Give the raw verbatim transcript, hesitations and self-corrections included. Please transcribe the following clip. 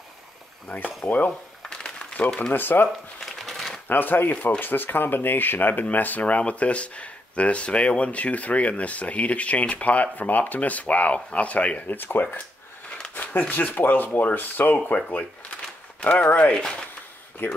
Nice boil. Let's open this up. And I'll tell you folks, this combination, I've been messing around with this. The Svea one two three and this uh, heat exchange pot from Optimus. Wow, I'll tell you, it's quick. It just boils water so quickly. All right, get